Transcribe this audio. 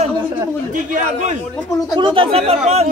Jigi Agul. Pulutan sa Palpan.